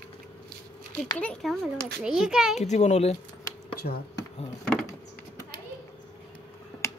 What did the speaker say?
तिकडे का मला वाटलं हे काय? किती बनवले? चार. हां.